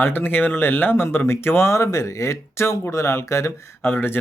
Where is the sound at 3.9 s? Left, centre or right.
Left.